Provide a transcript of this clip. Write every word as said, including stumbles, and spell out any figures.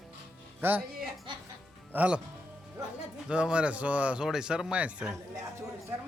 હા, હાલો. જો અમારે સો- સોડી શરમાય જ છે.